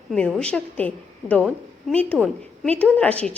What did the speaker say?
मिळू शकते. 2. मिथुन. मिथुन राशीच्या.